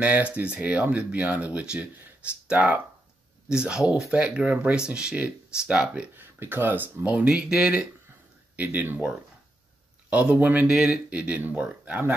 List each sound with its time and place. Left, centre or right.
0.0 s speech: centre
6.1 s speech: right; by 7.9 s centre
8.5 s speech: right
10.7 s speech: centre
11.1 s speech: centre